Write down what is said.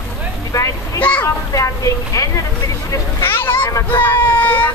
Die beiden Fliegenrobben werden gegen Ende des medizinischen Trainings einmal zur Hand.